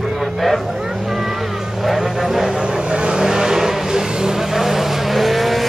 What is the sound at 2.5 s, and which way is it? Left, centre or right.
Vehicle, centre.